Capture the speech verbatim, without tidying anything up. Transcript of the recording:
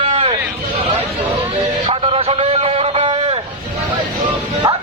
সাধারণ আসনে লড়বে।